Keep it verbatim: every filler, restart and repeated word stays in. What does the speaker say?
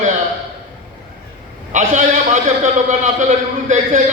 अशा या भाजपच्या लोकांना आपल्याला निवडून द्यायचंय का?